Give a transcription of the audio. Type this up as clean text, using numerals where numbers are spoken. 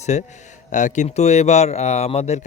কিন্তু এবার আমাদের।